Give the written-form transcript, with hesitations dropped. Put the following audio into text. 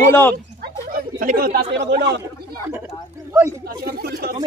Hulog. Sa likod, taas kayo maghulog. Uy, taas kayo maghulog.